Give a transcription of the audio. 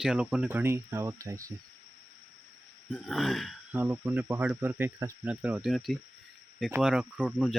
આ લોકોને ઘણી આવક થાય છે. આ લોકોને પહાડ પર કંઈ ખાસ મહેનત કરવા હોતી નથી. એકવાર અખરોટનું.